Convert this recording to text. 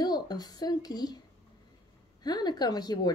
Heel funky hanenkammetje worden.